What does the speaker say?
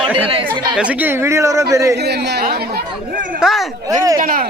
எசக்கி வீடியோல வர பேரு.